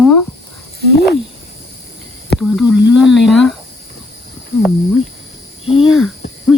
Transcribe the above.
นี่ ตัวดูดเลือดเลยนะ โอ้ย เฮีย